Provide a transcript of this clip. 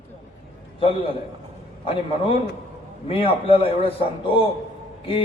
चालू झालंय. आणि म्हणून मी आपल्याला एवढं सांगतो की.